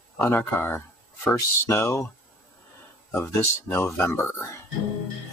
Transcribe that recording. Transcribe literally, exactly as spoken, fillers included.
On our car. First snow of this November.